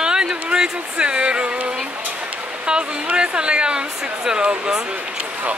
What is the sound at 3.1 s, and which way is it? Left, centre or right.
Speech, right.